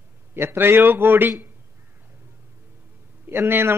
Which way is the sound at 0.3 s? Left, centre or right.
Right.